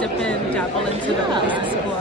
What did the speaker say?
Dip and dabble into the business school.